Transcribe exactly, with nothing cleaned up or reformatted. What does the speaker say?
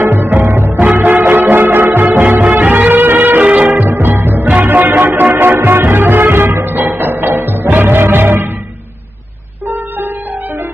(no speech)